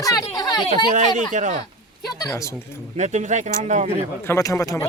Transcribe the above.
ते कसे आहे ते विचारावा. हे असून दे, थांबा. नाही, तुम्ही सायकल आणला. थांबा थांबा थांबा.